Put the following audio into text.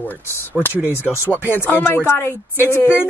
Or 2 days ago. Sweatpants and jorts. Oh my god, I did. It's been